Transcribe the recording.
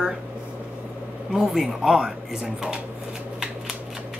Moving on is involved.